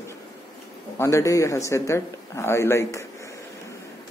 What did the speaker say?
On the day you have said that I like.